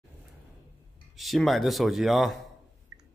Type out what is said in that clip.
新买的手机啊。